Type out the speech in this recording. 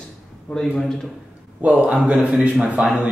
What are you going to do? Well, I'm going to finish my final